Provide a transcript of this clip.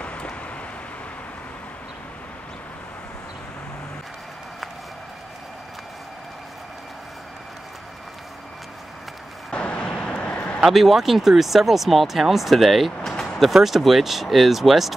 I'll be walking through several small towns today, the first of which is West